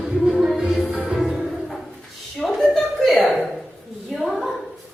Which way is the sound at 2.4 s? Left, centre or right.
Centre.